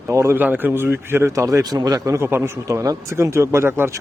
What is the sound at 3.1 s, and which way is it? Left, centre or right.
Speech, right.